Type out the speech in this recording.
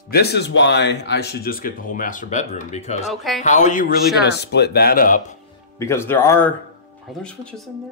This is why I should just get the whole master bedroom, because how are you really going to split that up? Because there are there switches in there?